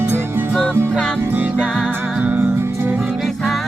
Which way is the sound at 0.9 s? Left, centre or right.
Centre.